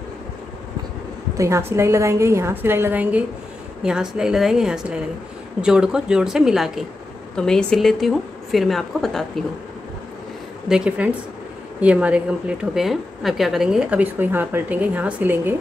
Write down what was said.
तो यहाँ सिलाई लगाएंगे, यहाँ सिलाई लगाएंगे, यहाँ सिलाई लगाएंगे, यहाँ सिलाई लगाएंगे, जोड़ को जोड़ से मिला के। तो मैं ये सिल लेती हूँ, फिर मैं आपको बताती हूँ। देखिए फ्रेंड्स, ये हमारे कंप्लीट हो गए हैं। अब क्या करेंगे, अब इसको यहाँ पलटेंगे, यहाँ सिलेंगे।